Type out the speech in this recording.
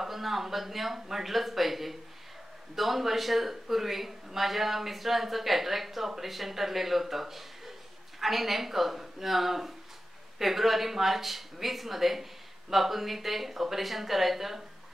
बापूंना अंबज्ञ म्हटलंच पाहिजे. 2 वर्षापूर्वी माझ्या मिस्टरांचं कॅटरॅक्टचं ऑपरेशन ठरलेलं होतं आणि नेमकं फेब्रुवारी मार्च 20मध्ये बापूंनी ते ऑपरेशन करायचं.